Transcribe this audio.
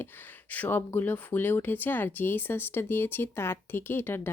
সবগুলো ফুলে উঠেছে। আর যেই সাইজটা দিয়েছি তার থেকে এটা।